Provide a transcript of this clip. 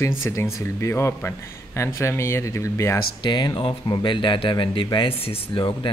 Screen settings will be open, and from here it will be asked turn off mobile data when device is locked.